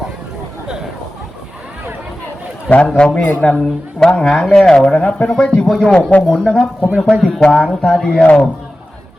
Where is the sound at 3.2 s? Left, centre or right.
Left.